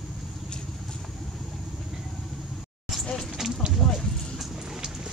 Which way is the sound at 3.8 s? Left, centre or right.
Centre.